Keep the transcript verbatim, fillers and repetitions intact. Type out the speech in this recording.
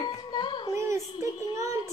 Glue is sticking on.